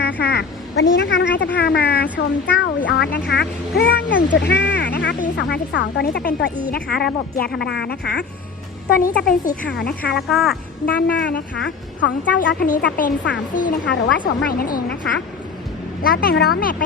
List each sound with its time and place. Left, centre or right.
0.0 s a woman's voice: left
10.2 s a woman's voice: centre
10.8 s speech: left
12.5 s speech: left